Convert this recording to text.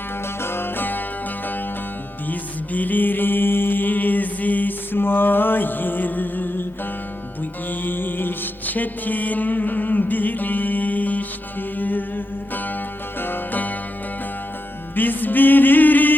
Biz biliriz İsmail, bu iş çetin bir iştir. Biz biliriz.